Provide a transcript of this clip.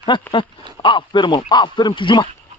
Aferin oğlum. Aferin çocuğuma.